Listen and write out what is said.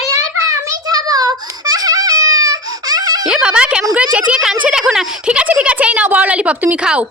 আমি খাবো। এ বাবা, কেমন করে চেঁচিয়ে কাঁদছে দেখো না। ঠিক আছে ঠিক আছে, এই নাও বড় ললিপপ, তুমি খাও।